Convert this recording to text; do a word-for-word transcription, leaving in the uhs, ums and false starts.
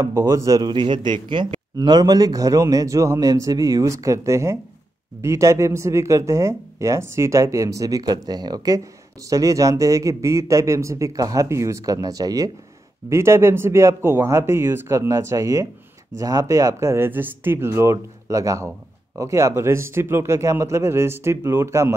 बहुत ज़रूरी है देख के। नॉर्मली घरों में जो हम M C B use करते हैं, B type M C B करते हैं या सी type M C B करते हैं। ओके, चलिए जानते हैं कि B type M C B कहाँ पे यूज़ करना चाहिए। B type M C B आपको वहाँ पे यूज़ करना चाहिए जहाँ पे आपका रेजिस्टिव लोड लगा हो। ओके, अब रेजिस्टिव लोड का क्या मतलब है? रेजिस्टिव लोड का।